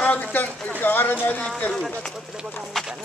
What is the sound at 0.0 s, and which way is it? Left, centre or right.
Speech, left.